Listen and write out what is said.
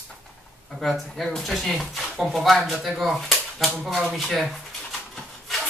Akurat ja go wcześniej pompowałem, dlatego napompował mi się.